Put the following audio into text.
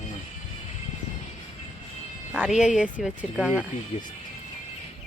நிறைய ஏசி வச்சுருக்காங்க. VIP guest.